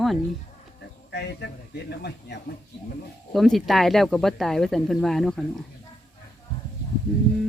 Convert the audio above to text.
นี่ จักไก่จักเป็ดแล้วมาแหบมากินมัน สมสิตายแล้วก็บ่ตายว่าซั่นเพิ่นว่าเนาะค่ะเนาะ